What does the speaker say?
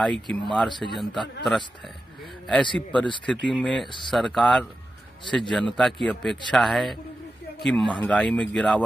की मार से जनता त्रस्त है। ऐसी परिस्थिति में सरकार से जनता की अपेक्षा है कि महंगाई में गिरावट।